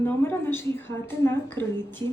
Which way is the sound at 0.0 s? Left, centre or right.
Centre.